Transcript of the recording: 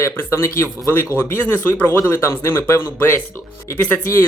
Представників великого бізнесу і проводили там з ними певну бесіду. І після цієї